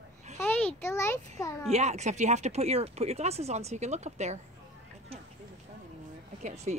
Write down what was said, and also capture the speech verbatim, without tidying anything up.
Hey, the lights come on. Yeah, except you have to put your put your glasses on so you can look up there. I can't see the sun anymore. I can't see.